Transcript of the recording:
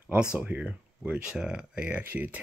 Also here, which I actually